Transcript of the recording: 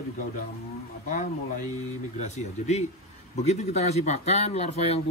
Juga udah mulai migrasi ya. Jadi begitu kita kasih pakan, larva yang